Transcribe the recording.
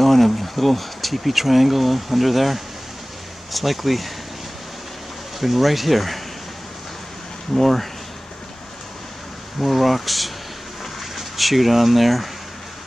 On a little teepee triangle under there. It's likely been right here. More rocks chewed on there.